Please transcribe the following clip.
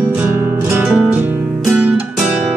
(no speech)